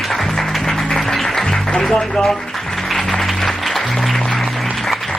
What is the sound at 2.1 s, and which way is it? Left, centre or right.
Speech, centre.